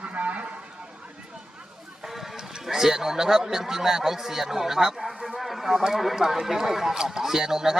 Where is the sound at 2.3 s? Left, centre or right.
Centre.